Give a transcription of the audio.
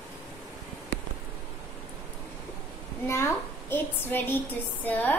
Now it's ready to serve.